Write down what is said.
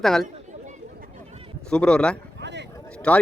Super ஓவரில் star.